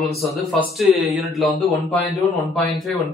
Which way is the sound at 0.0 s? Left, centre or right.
Centre.